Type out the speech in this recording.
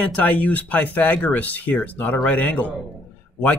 Can't I use Pythagoras here? It's not a right angle. Why